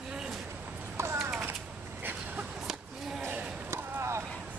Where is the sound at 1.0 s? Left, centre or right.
Right.